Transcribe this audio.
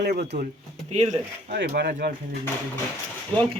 জলের বোতল। তেল দেন। আরে বাড়া, জল ফেলে দিয়েছে। জল কি?